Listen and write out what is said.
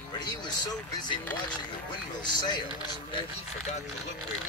But he was so busy watching the windmill sails that he forgot to look where he